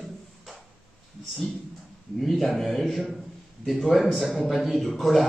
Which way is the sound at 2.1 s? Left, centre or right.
Centre.